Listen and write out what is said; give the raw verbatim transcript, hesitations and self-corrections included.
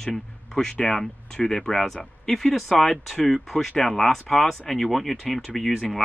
Push down to their browser. If you decide to push down LastPass and you want your team to be using